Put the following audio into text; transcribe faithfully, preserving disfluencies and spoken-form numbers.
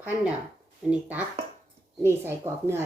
พันแล้วอันนี้ตัก นี่ใส่กรอกเนื้อ